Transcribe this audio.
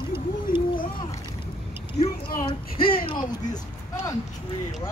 You who you are? You are king of this country, right?